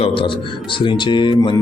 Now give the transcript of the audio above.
लावतात. श्रींचे.